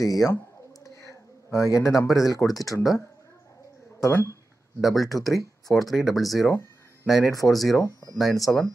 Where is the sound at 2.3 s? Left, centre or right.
Left.